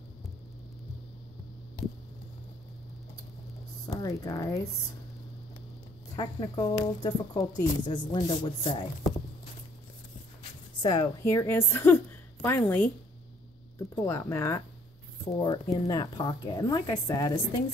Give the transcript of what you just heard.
Sorry, guys. Technical difficulties, as Linda would say. So here is finally the pull-out mat for in that pocket. And like I said, as things